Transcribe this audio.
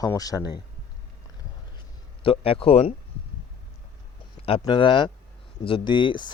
সমস্যা নেই। তো এখন আপনারা যদি